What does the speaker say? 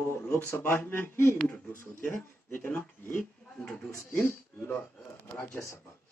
Lok Sabha में ही introduce होते हैं, they can not be introduced in Rajya Sabha.